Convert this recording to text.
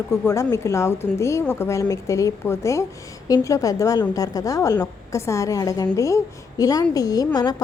కూడా మీకు లాగుతుంది. ఒకవేళ మీకు తెలియకపోతే ఇంట్లో పెద్దవాళ్ళు ఉంటారు కదా, వాళ్ళని ఒక్కసారి అడగండి. ఇలాంటివి మన.